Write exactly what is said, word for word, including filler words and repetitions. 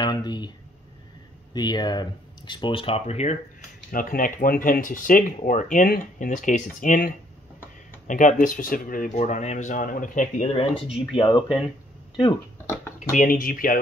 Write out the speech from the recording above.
The, the uh, exposed copper here. And I'll connect one pin to S I G or in. In this case, it's in. I got this specific relay board on Amazon. I want to connect the other end to G P I O pin two. It can be any G P I O.